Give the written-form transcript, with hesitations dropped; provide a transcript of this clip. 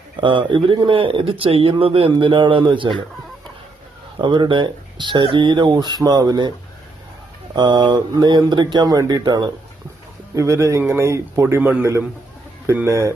ഇവരിങ്ങനെ ഇത് ചെയ്യുന്നത് എന്തിനാണെന്ന് വെച്ചാൽ അവരുടെ ശരീര ഊഷ്മാവിനെ നിയന്ത്രിക്കാൻ വേണ്ടിയിട്ടാണ് ഇവര് ഇങ്ങനെ ഈ പൊടിമണ്ണിലും പിന്നെ.